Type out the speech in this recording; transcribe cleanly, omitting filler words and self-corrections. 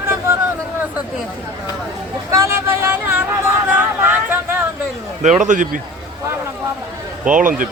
കുറവ് നിങ്ങൾ സത്യം മുക്കാലേ പോയാലും 600 രൂപ. ഇത് എവിടത്തെ ചിപ്പി? കോവളം ചിപ്പി.